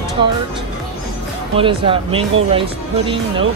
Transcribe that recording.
Tart. What is that? Mango rice pudding? Nope.